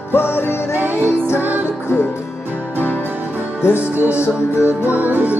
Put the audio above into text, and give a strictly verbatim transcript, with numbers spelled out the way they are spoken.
But it ain't time to quit. There's still some good ones.